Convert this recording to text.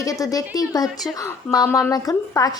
এদিকে তো দেখতেই পাচ্ছ মামাম এখন পাখি।